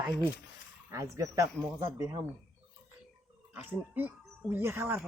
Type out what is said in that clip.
আইনি আজকে একটা মজা দেখাম। আসেন ই উইয়া খেলার।